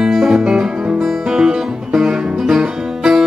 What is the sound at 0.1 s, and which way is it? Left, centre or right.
Music, centre.